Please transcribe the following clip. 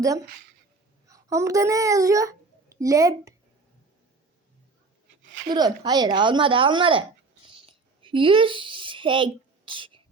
Ama burada ne yazıyor? Leb. Durun. Hayır, almadı almadı. 100.